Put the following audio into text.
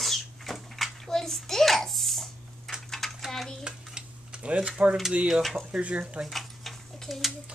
What is this, Daddy? It's part of the, here's your thing. Okay.